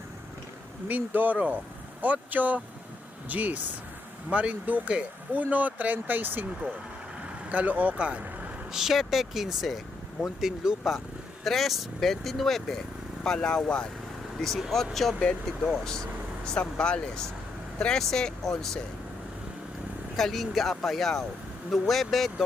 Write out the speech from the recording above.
Mindoro, 8 Gs. Marinduque, 1.35. Caloocan, 7.15. Muntinlupa, 3.29. Palawan, 18.22. Zambales, 13.11. Kalinga Apayao, 9.